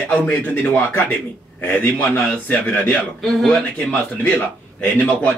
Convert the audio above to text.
Aumĩtwe nthĩnĩ wa academy yĩ mwana sya Villarreal. Kwa anake ma Aston Villa nĩmakwatie